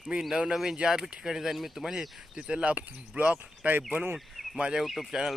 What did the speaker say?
मी नवनवीन ज्या बी ठिकाणी जाईन, मी तुम्हाला तिथला ब्लॉग टाईप बनवून माझ्या यूट्यूब चॅनल.